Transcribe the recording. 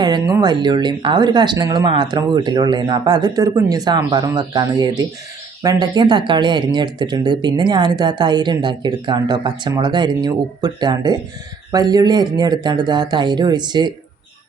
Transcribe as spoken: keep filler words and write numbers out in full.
കിഴങ്ങും വല്യുള്ളിയും ആ ഒരു കഷ്ണങ്ങൾ മാത്രം വീട്ടിലുള്ളായിരുന്നു. അപ്പോൾ അതിട്ടൊരു കുഞ്ഞു സാമ്പാറും വെക്കാമെന്ന് കരുതി വെണ്ടയ്ക്കയും തക്കാളി അരിഞ്ഞെടുത്തിട്ടുണ്ട്. പിന്നെ ഞാനിതാ തൈര് ഉണ്ടാക്കിയെടുക്കാം കേട്ടോ. പച്ചമുളക് അരിഞ്ഞു ഉപ്പിട്ടാണ്ട് വല്യുള്ളി അരിഞ്ഞെടുത്താണ്ട് ഇതാ തൈര് ഒഴിച്ച്.